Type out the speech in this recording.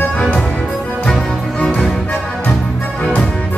(no speech)